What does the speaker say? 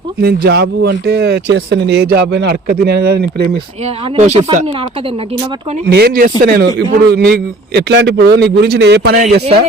నేను జాబు అంటే చేస్తాను, నేను ఏ జాబ్ అయినా అడక తినేది నేను ప్రేమిస్తా, పోషిస్తా. నేను అడకదిన్నా గిన్నె పట్టుకొని. నేను చేస్తా. నేను ఇప్పుడు నీకు ఎట్లా అంటే ఇప్పుడు నీ గురించి నేను ఏ పని అయినా చేస్తా.